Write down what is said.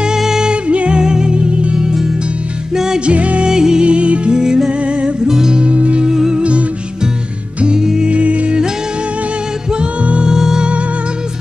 W niej nadziei tyle wróżb, tyle kłamstw.